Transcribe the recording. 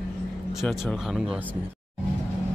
지하철 가는 것 같습니다.